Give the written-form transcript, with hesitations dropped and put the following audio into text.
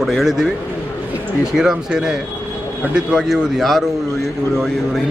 ಕೂಡ ಹೇಳಿದ್ದೀವಿ. ಈ ಶ್ರೀರಾಮ್ ಸೇನೆ ಖಂಡಿತವಾಗಿಯೂ ಇದು ಯಾರು ಇವರು ಇವರ.